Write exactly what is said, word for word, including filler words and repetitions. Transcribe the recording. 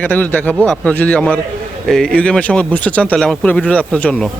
Category দেখাবো। আপনারা যদি আমার এই ইউগেমের সময় বুঝতে চান, তাহলে আমার পুরো ভিডিওটা আপনার জন্য।